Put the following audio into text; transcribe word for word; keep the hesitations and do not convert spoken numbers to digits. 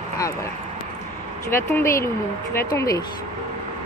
Ah, voilà. Tu vas tomber, Loulou. Tu vas tomber.